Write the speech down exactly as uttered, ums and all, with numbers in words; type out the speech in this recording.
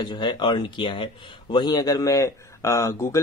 जो है अर्न किया है। वहीं अगर मैं गूगल।